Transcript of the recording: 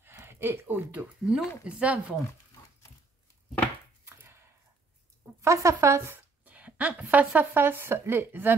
Et au dos, nous avons face à face, un face à face, les amis.